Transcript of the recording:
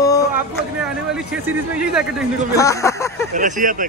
तो आपको अगले आने वाली 6 सीरीज में यही जैकेट देखने को मिलेगी। रशिया तक।